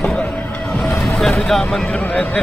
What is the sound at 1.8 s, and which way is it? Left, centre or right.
Speech, left.